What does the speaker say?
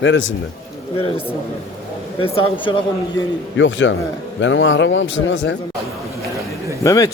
Neresinden? Nerelisin diyor. Ben Sakıp Çolakoğlu'nun yeğeniyim. Yok canım. Benim akrabamsın lan sen. Mehmet.